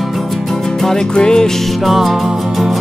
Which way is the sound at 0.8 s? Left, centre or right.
Centre.